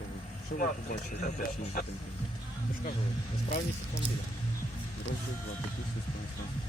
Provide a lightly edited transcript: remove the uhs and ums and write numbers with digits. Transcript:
Що ви побачили? Яка причина зупинки? Я ж кажу, несправність автомобіля. Розділ 2, технічний стан.